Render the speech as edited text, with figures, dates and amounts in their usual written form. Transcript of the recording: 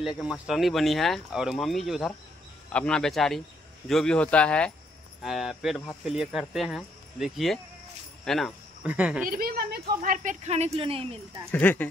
लेके मास्टरनी बनी है और मम्मी जी उधर अपना बेचारी जो भी होता है पेट भात के लिए करते हैं, देखिए, है ना। फिर भी मम्मी को भर पेट खाने के लिए नहीं मिलता।